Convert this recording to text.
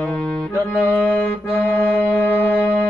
Janaka.